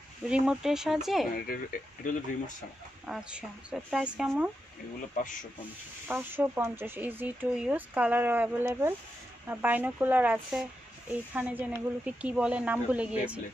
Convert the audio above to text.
রিমোটের সাহায্যে? হ্যাঁ, এটা হলো রিমোট ছাড়া। আচ্ছা, সো প্রাইস কেমন? এগুলো 550। 550, easy to use, colour available, binocular আছে। এইখানে যেন এগুলোকে কি বলে নাম ভুলে গিয়েছি।